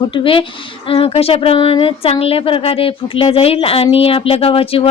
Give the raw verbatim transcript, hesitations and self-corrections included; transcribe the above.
फुटवे कशा प्रमाणात चांगल्या प्रकारे फुटल्या जाईल आणि आपल्या गव्हाची.